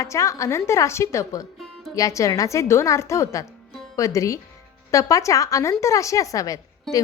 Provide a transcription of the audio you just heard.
अनंत राशी तप. या चरणाचे दोन अर्थ होतात. पदरी तपाच्या अनंत राशी असाव्यात.